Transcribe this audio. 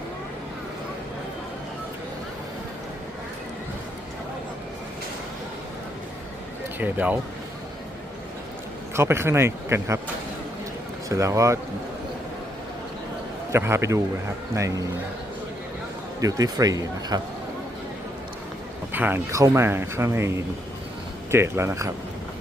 โอเคเดี๋ยว เข้าไปข้างในกันครับ เสร็จแล้วก็ จะพาไปดูนะครับใน Duty Free นะครับ ผ่านเข้ามาข้างใน gate แล้วนะครับ